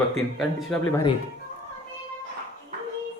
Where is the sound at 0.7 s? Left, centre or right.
Centre.